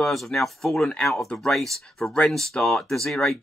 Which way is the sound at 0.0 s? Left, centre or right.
Centre.